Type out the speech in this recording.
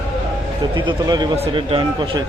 তো তৃতীয়তলা রিভার সাইডের ডান পাশে।